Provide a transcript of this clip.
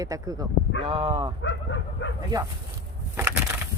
그거. 야, 애기야.